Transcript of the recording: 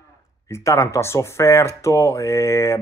Il Taranto ha sofferto e